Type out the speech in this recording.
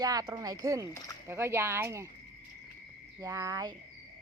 หญ้าตรงไหนขึ้น เดี๋ยวก็ย้ายไง ย้าย